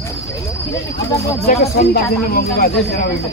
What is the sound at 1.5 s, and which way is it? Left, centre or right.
Speech, left.